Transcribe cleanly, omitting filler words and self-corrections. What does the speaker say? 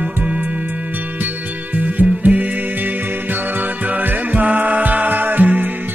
Ngwino dore mwari.